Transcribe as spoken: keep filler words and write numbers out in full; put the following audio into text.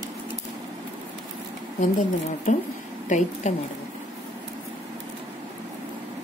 ಒಂದೊಂದು ನಾಟು ಟೈಟ್ ಮಾಡಬೇಕು.